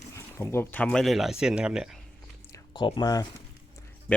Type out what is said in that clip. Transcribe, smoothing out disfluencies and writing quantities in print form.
ผมก็ทำไว้หลายๆเส้นนะครับเนี่ย ขอบมา